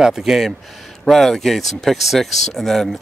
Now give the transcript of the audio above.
Out the game right out of the gates and pick six, and then